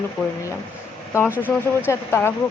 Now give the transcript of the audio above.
করে নিলাম। তো আমার শ্বশুরমশাই বলছে এত তাড়াহুড়ো।